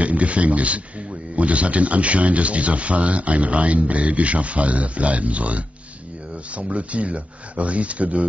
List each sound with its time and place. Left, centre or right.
0.0 s speech: right